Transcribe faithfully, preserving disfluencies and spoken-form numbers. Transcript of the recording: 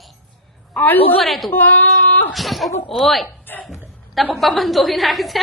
ઉભો રે તું. ઓય, તાર પપ્પા મને ધોઈ નાખશે.